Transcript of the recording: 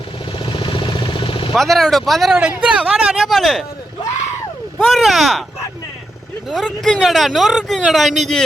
பதற விடு, பதற விடு. இந்திரா வாடா நேபாளு போடுறா. நொறுக்குங்கடா, நொறுக்குங்கடா இன்னைக்கு.